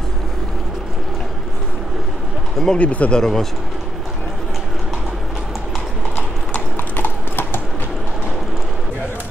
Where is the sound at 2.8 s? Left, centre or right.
Left.